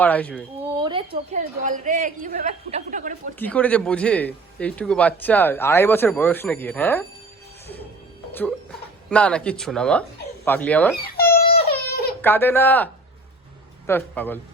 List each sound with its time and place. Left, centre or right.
0.0 s speech: centre
0.8 s a woman's voice: centre
3.3 s speech: centre
8.3 s speech: centre
10.9 s babbling: left
12.2 s speech: centre